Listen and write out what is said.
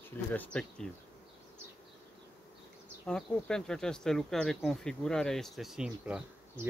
Respectiv. Acum, pentru această lucrare, configurarea este simplă.